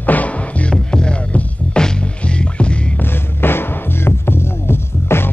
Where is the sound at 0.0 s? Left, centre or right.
Left.